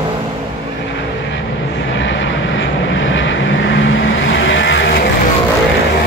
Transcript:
(no speech)